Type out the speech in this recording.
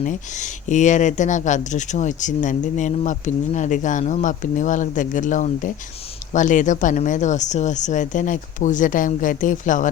ఈ ఇయర్ అయితే నాకు అదృష్టం వచ్చిందండి. నేను మా పిన్నిని అడిగాను. మా పిన్ని వాళ్ళకి దగ్గరలో ఉంటే వాళ్ళు ఏదో పని మీద వస్తూ వస్తూ అయితే నాకు పూజ టైంకి అయితే ఈ ఫ్లవర్.